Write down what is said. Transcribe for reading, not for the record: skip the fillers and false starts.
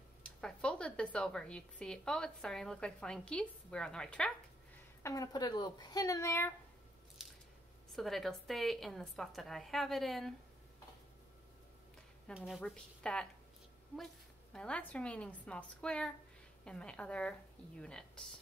If I folded this over, you'd see, oh, it's starting to look like flying geese. We're on the right track. I'm going to put a little pin in there so that it'll stay in the spot that I have it in. And I'm going to repeat that with my last remaining small square and my other unit.